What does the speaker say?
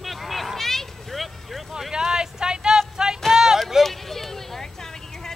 Come on, guys. Tighten up, tighten up. All right, Blue. All right, Tommy, get your head.